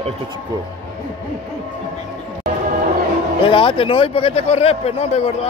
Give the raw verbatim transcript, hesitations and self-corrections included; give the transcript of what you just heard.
Esto, chico. Espérate, no, ¿y por qué te corres? Pues no, me gordo.